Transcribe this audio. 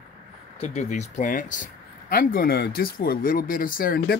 To do these plants, I'm gonna, just for a little bit of serendipity,